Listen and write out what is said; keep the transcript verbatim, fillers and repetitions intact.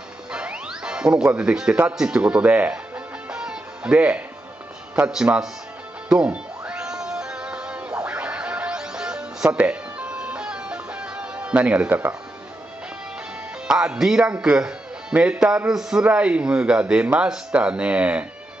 この子が出てきてタッチってことで、でタッチします。ドン。さて何が出たか。あ、 D ランクメタルスライムが出ましたね。